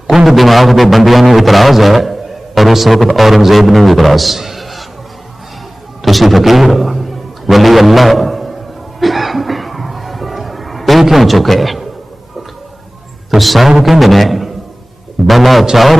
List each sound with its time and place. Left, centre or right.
0.3 s a man's voice: centre
6.0 s a man's voice: centre
9.0 s cough: centre
13.3 s a man's voice: centre